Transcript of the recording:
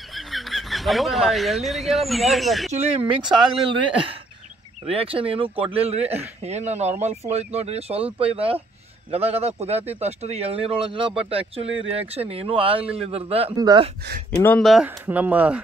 ಎಳ್ನೀರಿಗೆ ನಮ್ಗೆ actually mix ಆಗ್ಲಿಲ್ಲ ರೀ, ರಿಯಾಕ್ಷನ್ ಏನೂ ಕೊಡ್ಲಿಲ್ಲ ರೀ. ಏನು ನಾರ್ಮಲ್ ಫ್ಲೋ ಐತೆ ನೋಡ್ರಿ, ಸ್ವಲ್ಪ ಇದ ಗದ ಗದ ಕುದಿಯತೈತೆ ಅಷ್ಟು ರೀ ಎಳ್ನೀರೊಳಗೆ. But actually reaction ಏನೂ ಆಗ್ಲಿಲ್ಲ ಇದ್ರದ. ಇನ್ನೊಂದು ನಮ್ಮ.